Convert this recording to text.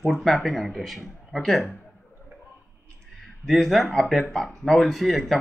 PutMapping annotation. Okay, this is the update part. Now we'll see example.